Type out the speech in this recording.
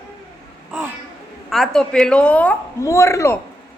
આ તો પેલો મોરલો.